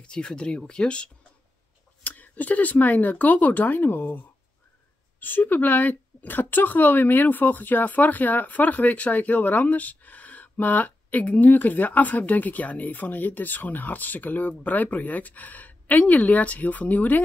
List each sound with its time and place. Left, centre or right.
0.0 s speech: centre